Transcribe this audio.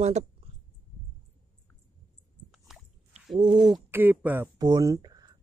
Mantep. Oke, babon.